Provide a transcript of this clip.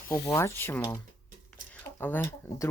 Побачимо. Але